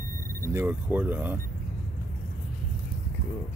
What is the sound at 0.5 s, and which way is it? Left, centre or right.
Speech, centre.